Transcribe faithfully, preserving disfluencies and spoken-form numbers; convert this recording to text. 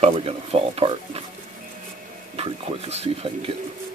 Probably gonna fall apart pretty quick. Let's see if I can get.